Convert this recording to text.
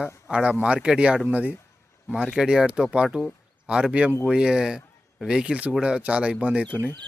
ఆడ market yard ఉన్నది. Market యార్డ్తో పాటు ఆర్బిఎం పోయే వెహికల్స్ కూడా చాలా ఇబ్బంది అవుతుంది.